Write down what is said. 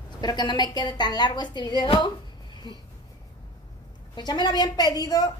Espero que no me quede tan largo este video. Pues ya me lo habían pedido.